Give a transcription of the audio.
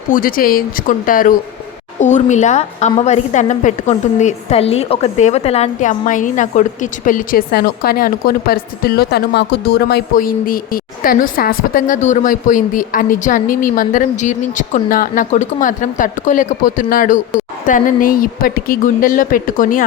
పూజ చేయించుకుంటారు. ఊర్మిళ అమ్మవారికి దండం పెట్టుకుంటుంది. తల్లి, ఒక దేవత లాంటి అమ్మాయిని నా కొడుక్కిచ్చి పెళ్లి చేశాను. కానీ అనుకోని పరిస్థితుల్లో తను మాకు దూరం అయిపోయింది. తను శాశ్వతంగా దూరం అయిపోయింది. ఆ నిజాన్ని మేమందరం జీర్ణించుకున్నా నా కొడుకు మాత్రం తట్టుకోలేకపోతున్నాడు. తనని ఇప్పటికీ గుండెల్లో పెట్టుకొని.